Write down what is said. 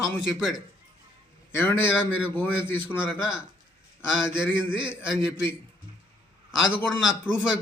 రాము చెప్పాడు, ఏమండి ఇలా మీరు భూమి తీసుకున్నారట, జరిగింది అని చెప్పి. అది కూడా నా ప్రూఫ్.